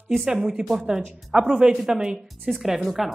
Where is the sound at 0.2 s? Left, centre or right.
Centre.